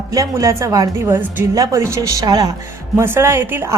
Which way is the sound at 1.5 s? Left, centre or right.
Right.